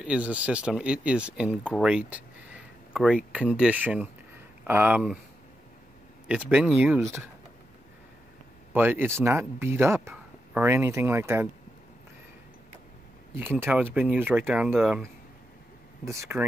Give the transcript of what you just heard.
Is a system. It is in great, great condition. It's been used, but it's not beat up or anything like that. You can tell it's been used right down the screen.